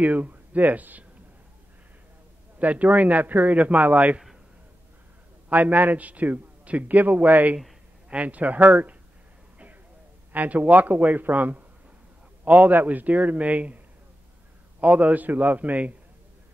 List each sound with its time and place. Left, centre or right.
0.0 s a man's voice: right
2.6 s a man's voice: right
5.5 s a man's voice: right
10.3 s a man's voice: right
14.8 s a man's voice: right